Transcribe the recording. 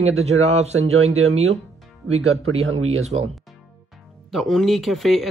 At the giraffes enjoying their meal, we got pretty hungry as well. The only cafe